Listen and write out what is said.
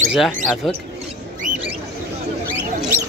زاح عافاك.